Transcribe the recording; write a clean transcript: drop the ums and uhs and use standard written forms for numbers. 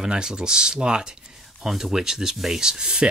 A nice little slot onto which this base fits.